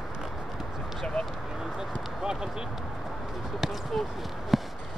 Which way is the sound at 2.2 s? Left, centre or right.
Right.